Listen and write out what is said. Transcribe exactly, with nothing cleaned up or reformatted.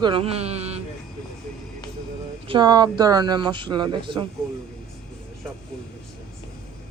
হুম, সব ধরনের মশলা দেখছো। কোল্ড ড্রিঙ্কস, সব কোল্ড ড্রিঙ্কস।